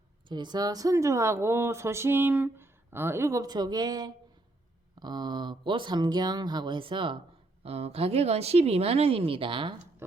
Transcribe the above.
그래서 선주하고 소심 7촉에 꽃 삼경하고 해서 가격은 12만원입니다.